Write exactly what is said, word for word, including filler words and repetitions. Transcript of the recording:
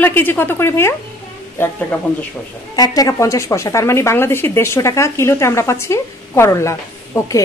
KG কত করে ভাইয়া? এক টাকা পঞ্চাশ পয়সা। এক টাকা পঞ্চাশ পয়সা, তার মানে বাংলাদেশি দেড়শো টাকা কিলোতে আমরা পাচ্ছি করলা। ওকে।